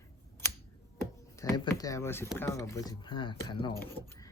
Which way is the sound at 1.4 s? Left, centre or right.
Centre.